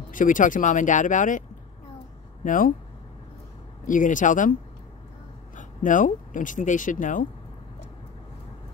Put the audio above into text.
Should we talk to Mom and Dad about it? No. No? You going to tell them? No? Don't you think they should know?